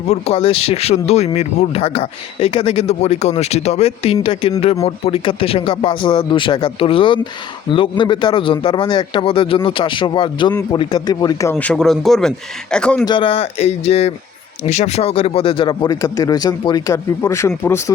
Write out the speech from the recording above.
Mirpur college section 2, Mirpur, Dhaka. এইখানে কিন্তু পরীক্ষা অনুষ্ঠিত হবে। তিনটা কেন্দ্রে মোট পরীক্ষার্থীর সংখ্যা 5271 জন, লোক নেবে 13 জন, তার মানে একটা পদের জন্য 405 জন পরীক্ষার্থী পরীক্ষা অংশগ্রহণ করবেন। এখন যারা এই যে হিসাব সহকারী পদে যারা পরীক্ষার্থী রয়েছেন, পরীক্ষার প্রিপারেশন প্রস্তুতি।